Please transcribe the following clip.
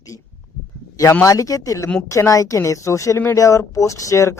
या मालिकेतील मुख्य नायिकेने सोशल मीडियावर पोस्ट शेअर.